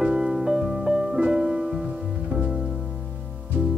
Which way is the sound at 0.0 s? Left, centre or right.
Centre.